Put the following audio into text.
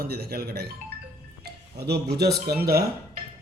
ಬಂದಿದೆ ಕೆಳಗಡೆಗೆ. ಅದು ಭುಜ ಸ್ಕಂದ.